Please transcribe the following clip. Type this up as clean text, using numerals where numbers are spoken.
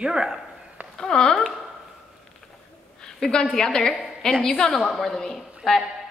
Europe. Aw. We've gone together, and you've gone a lot more than me, but.